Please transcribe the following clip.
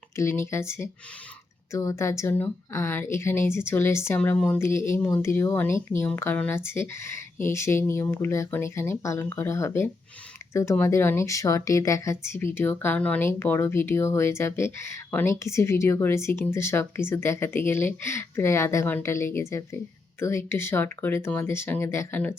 Clinic আছে, তো তার জন্য। আর এখানে এই যে চলে এসেছি আমরা মন্দিরে, এই মন্দিরেও অনেক নিয়মকানুন আছে, সেই নিয়মগুলো এখন এখানে পালন করা হবে। তো তোমাদের অনেক শর্টে দেখাচ্ছি ভিডিও, কারণ অনেক বড় ভিডিও হয়ে যাবে। অনেক কিছু ভিডিও করেছি, কিন্তু সব কিছু দেখাতে গেলে প্রায় আধা ঘন্টা লেগে যাবে। তো একটু শর্ট করে তোমাদের সঙ্গে দেখানোর।